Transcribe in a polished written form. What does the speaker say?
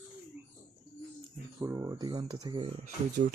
পূর্ব দিগন্ত থেকে সূর্য।